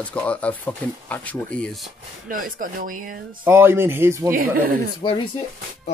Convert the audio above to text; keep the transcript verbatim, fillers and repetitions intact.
It's got a, a fucking actual ears. No, it's got no ears. Oh, you mean his one's got no ears? Where is it?